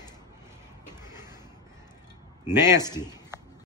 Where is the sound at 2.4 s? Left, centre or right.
Centre.